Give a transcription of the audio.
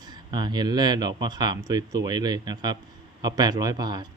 เห็นแร่ดอกมะขามสวยๆเลยนะครับ เอา800 บาท